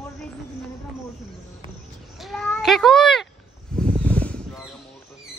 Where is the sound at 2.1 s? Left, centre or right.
Centre.